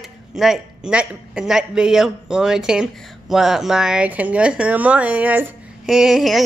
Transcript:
Night video, morning team. What my team goes in the morning, guys. Here.